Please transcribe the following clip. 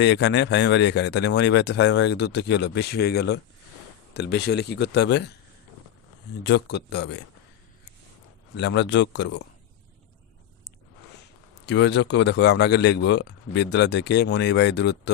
এখানে, ফাহিমের বাড়ি এখানে। তাহলে মনির বাড়িতে ফাহিমের বাড়ির দূরত্ব কী হলো? বেশি হয়ে গেল। তাহলে বেশি হলে কী করতে হবে? যোগ করতে হবে। তাহলে আমরা যোগ করব। কীভাবে যোগ করবো? দেখো, আমরা আগে লিখবো বিদ্যালয় থেকে মনির বাড়ির দূরত্ব।